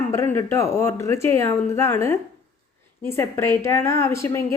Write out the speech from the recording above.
Number ഉണ്ട് കേട്ടോ, order ചെയ്യാവുന്നതാണ്. ഇനി സെപ്പറേറ്റ് ആണ് ആവശ്യമെങ്കിൽ.